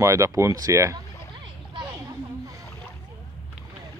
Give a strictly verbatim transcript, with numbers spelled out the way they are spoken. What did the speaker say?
Majd a punci-e.